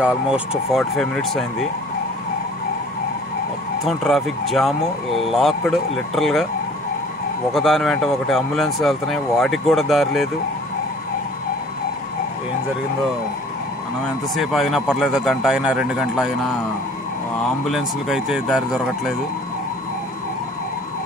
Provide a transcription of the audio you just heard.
Almost 45 minutes అయింది. మొత్తం traffic జాము, locked లిటరల్గా. ఒకదాని వెంట ఒకటి అంబులెన్స్ వెళ్తున్నాయి, వాటికి కూడా దారి లేదు. ఏం జరిగిందో, మనం ఎంతసేపు ఆగినా పర్లేదు, గంట అయినా 2 గంటలు ఆగినా అంబులెన్స్లకి అయితే దారి దొరకట్లేదు.